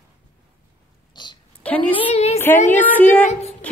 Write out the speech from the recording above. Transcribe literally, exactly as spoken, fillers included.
Can you can you see it?